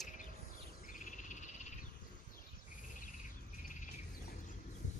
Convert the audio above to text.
(no speech)